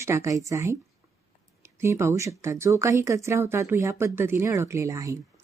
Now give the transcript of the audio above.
टाकायचा आहे. तुम्ही पाहू शकता, जो काही कचरा होता तो ह्या पद्धतीने अडकलेला आहे.